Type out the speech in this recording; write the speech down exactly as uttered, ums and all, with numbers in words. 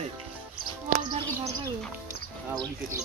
वो उधर को भर दो। हाँ वही।